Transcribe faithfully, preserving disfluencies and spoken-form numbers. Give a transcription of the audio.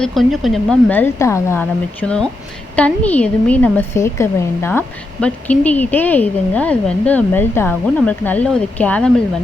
அது கொஞ்சம் கொஞ்சமாக மெல்ட் ஆக ஆரம்பிச்சிடும். தண்ணி எதுவுமே நம்ம சேர்க்க வேண்டாம். பட் கிண்டிக்கிட்டே இருங்க, அது வந்து மெல்ட் ஆகும். நம்மளுக்கு நல்ல ஒரு கேரமல் வந்து.